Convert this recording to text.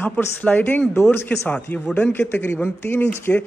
यहाँ पर sliding doors के साथ ये वुडन के तकरीबन 3 इंच के।